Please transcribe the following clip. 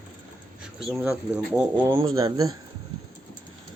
Şu kızımızı atmayalım. O oğlumuz nerede?